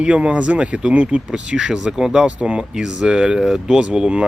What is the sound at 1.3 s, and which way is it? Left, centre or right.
Speech, right.